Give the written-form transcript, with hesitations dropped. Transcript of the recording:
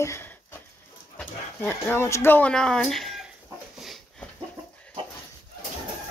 Not much going on.